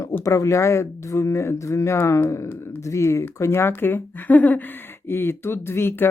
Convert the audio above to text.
Управляє двома, дві коняки. І тут двійка.